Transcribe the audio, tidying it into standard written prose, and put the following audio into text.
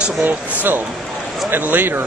Film, and later.